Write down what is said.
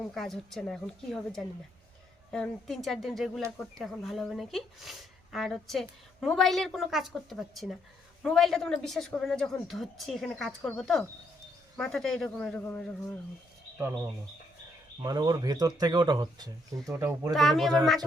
কাজ হচ্ছে না, এখন কি হবে জানি না। এখন 3-4 দিন রেগুলার করতে এখন ভালো হবে নাকি। আর হচ্ছে মোবাইলের কোনো কাজ করতে পারছি না। মোবাইলটা তোমরা বিশ্বাস করবে না, যখন ধরছি এখানে কাজ করবো তো মাথাটা এরকম এরকম এরকম এরকম টলমলো, মানে ওর ভেতর থেকে ওটা হচ্ছে, কিন্তু ওটা উপরে তো আমি আমার মাকে।